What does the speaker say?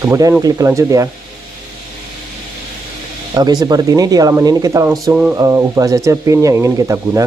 Kemudian klik lanjut ya. Oke, seperti ini di halaman ini kita langsung ubah saja PIN yang ingin kita gunakan.